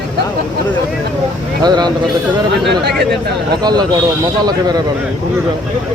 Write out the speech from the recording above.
అది అంత పెద్ద కెమెరా పెట్టుకుని మొక్కల్లో కూడా మొక్కల్లో కెమెరా పెడతాం ఇప్పుడు మీరు.